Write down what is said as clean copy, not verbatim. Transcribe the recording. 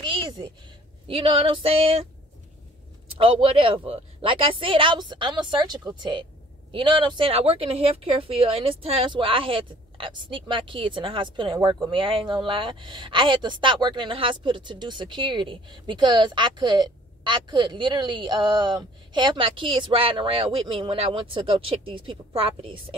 Easy. You know what I'm saying? Or whatever. Like I said, I'm a surgical tech. You know what I'm saying? I work in the healthcare field, and there's times where I had to sneak my kids in the hospital and work with me. I ain't gonna lie. I had to stop working in the hospital to do security because I could literally have my kids riding around with me when I went to go check these people properties.